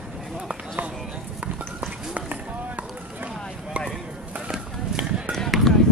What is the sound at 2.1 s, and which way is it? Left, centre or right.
Chop, right.